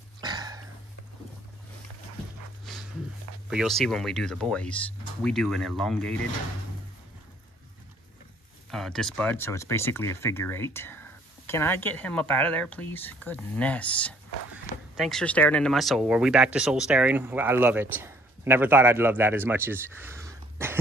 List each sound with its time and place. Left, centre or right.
0.2 s a sound: centre
2.6 s dog: centre
3.4 s speech: centre
8.6 s speech: centre